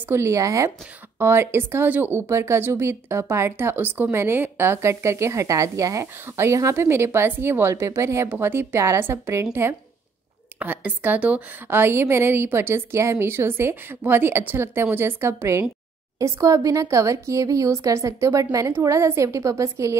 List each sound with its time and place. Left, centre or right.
0.1 s speech: right
1.2 s a woman's voice: right
4.8 s speech: right
6.2 s a woman's voice: right
8.3 s a woman's voice: right
10.6 s a woman's voice: right
11.6 s a woman's voice: right
16.2 s speech: right
18.7 s speech: right